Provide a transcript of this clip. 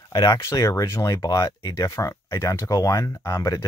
I'd actually originally bought a different identical one, but it